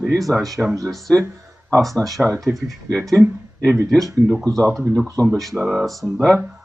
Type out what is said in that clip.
Aşiyan Müzesi aslında şair Tevfik Fikret'in evidir. 1906-1915 yılları arasında.